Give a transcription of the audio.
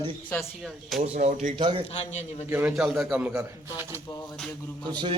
ست شری اکال جی۔ ہور سناؤ، ٹھیک ٹھاک ہے؟ ہاں جی، ہاں جی، ودھیا۔ کیویں چلدا کم کار؟ بس جی، بہت ودھیا، گرو مہاراج۔ تسیں۔